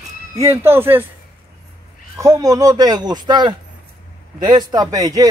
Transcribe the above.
Y entonces, ¿cómo no degustar de esta belleza?